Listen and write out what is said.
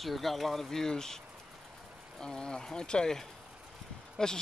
Got a lot of views. I tell you, this is.